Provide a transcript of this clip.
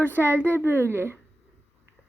Görselde böyle.